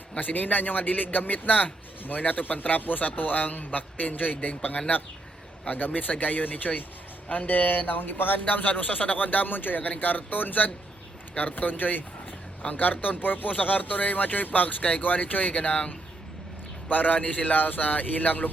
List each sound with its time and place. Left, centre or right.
0.2 s speech: left
12.6 s speech: left
13.2 s speech: left